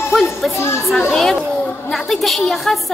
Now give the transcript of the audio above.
كل طفل صغير. نعطي تحية خاصة.